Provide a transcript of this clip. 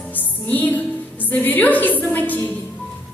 Сніг, завірюхи й заметілі.